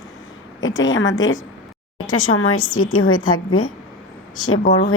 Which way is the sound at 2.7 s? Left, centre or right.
Centre.